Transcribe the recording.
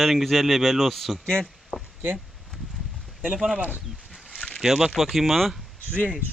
Güzelliği belli olsun. Gel. Gel. Telefona bak şimdi. Gel bak bakayım bana. Şuraya.